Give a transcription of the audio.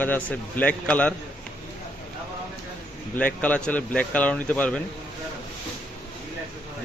আছে black colour, black colour চাইলে black কালারও নিতে পারবেন।